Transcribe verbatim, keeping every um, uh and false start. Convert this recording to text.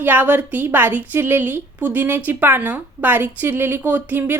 यावरती बारीक चिरलेली पुदिन्याची पानं, बारीक चिरलेली कोथिंबीर.